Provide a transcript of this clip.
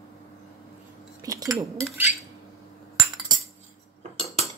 พริกขี้หนู